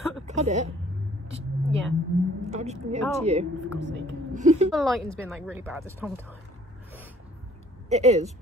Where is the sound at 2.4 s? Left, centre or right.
Right.